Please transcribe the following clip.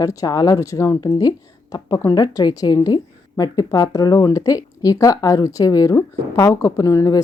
చాలా రుచిగా ఉంటుంది. తప్పకుండా ట్రై చేయండి. మట్టి పాత్రలో వండితే ఇక ఆ రుచే వేరు. పావు కప్పు నూనె.